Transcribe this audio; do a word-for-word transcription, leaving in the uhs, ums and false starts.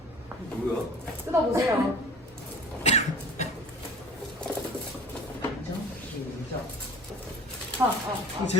뭐야? 뜯어보세요. 아, 아, 제.